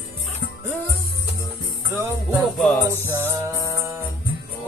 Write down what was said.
Mendung Bos.